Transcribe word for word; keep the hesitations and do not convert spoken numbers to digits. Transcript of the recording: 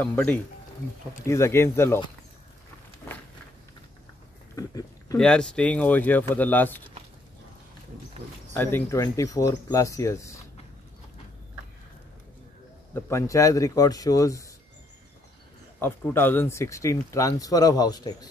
Somebody is against the law. They are staying over here for the last, I think, twenty-four plus years. The Panchayat record shows of two thousand sixteen transfer of house tax.